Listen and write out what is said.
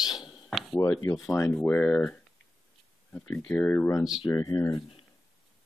What you'll find where after Gary runs through here and.